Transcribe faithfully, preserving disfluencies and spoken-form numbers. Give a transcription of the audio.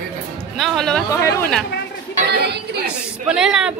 No, solo va a escoger una. Ponela.